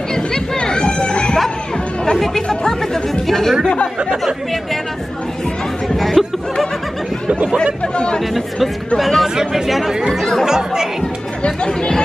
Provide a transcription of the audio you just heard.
Zipper. That could be the purpose of this game. Bandana smells disgusting, guys. Banana smells gross. Your bandana smells disgusting.